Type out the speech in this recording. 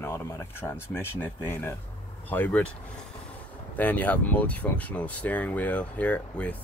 An automatic transmission, it being a hybrid. Then you have a multifunctional steering wheel here with